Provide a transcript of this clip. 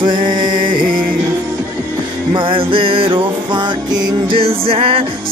Slave, my little fucking disaster.